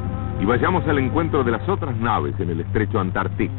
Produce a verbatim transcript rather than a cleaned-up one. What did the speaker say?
Y vayamos al encuentro de las otras naves en el estrecho Antártico.